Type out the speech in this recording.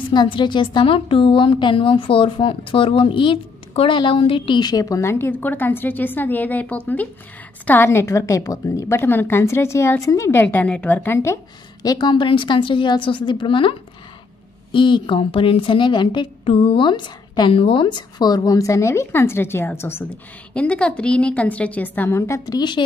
Consider చేస్తామో 2 ohm, 10 ohm, 4 ohm, 4 ohm. ఈ కూడా ఎలా ఉంది? టీ షేప్ ఉంది. అంటే ఇది కూడా కన్సిడర్ చేసిన అది ఏదైపోతుంది? స్టార్ నెట్వర్క్ అయిపోతుంది. బట్ మనం కన్సిడర్ చేయాల్సింది డెల్టా నెట్వర్క్. అంటే ఏ కాంపోనెంట్స్ కన్సిడర్ చేయాల్సి వస్తుంది? ఇప్పుడు మనం ఈ కాంపోనెంట్స్ అనేవి, అంటే 2 ohms, 10 ohms, 4 ohms అనేవి కన్సిడర్ చేయాల్సి వస్తుంది. ఎందుకు ఆ త్రీని కన్సిడర్ చేస్తాము అంటే ఆ త్రీ షేప్.